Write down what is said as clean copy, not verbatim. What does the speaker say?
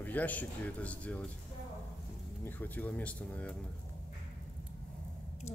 В ящике это сделать. Не хватило места, наверное.